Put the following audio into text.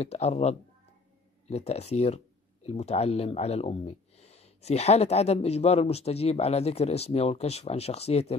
يتعرض لتأثير المتعلم على الأمي. في حالة عدم إجبار المستجيب على ذكر اسمه أو الكشف عن شخصيته.